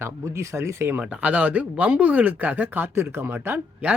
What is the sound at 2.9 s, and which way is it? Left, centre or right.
Speech, right.